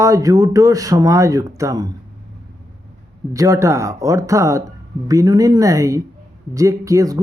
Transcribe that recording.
Jute সমাযুক্তম, জটা অর্থাৎ বিনুনির ন্যায় যে কেশগুলো।